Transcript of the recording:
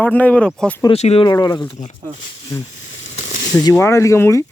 वाढ नाही बरं, फॉस्फरसची लेवल वाढवावं लागेल तुम्हाला. जी वाढ आली का मुळी.